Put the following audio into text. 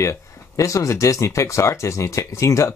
This one's a Disney Pixar. Disney teamed up.